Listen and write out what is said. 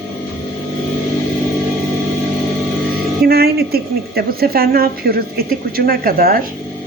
Yine aynı teknikte bu sefer ne yapıyoruz? Etek ucuna kadar.